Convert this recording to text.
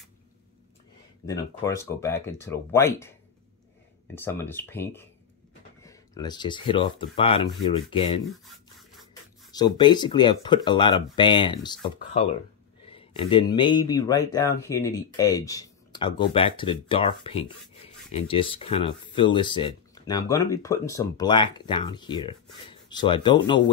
And then, of course, go back into the white and some of this pink. And let's just hit off the bottom here again. So basically, I've put a lot of bands of color. And then maybe right down here near the edge, I'll go back to the dark pink and just kind of fill this in. Now I'm going to be putting some black down here. So I don't know